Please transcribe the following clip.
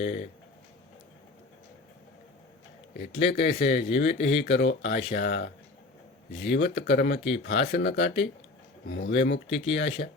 એટલે કહે છે, જીવિત હી કરો આશા, જીવત કર્મ કી ફાસ ન કાટી, મુવે મુક્તિ કી આશા.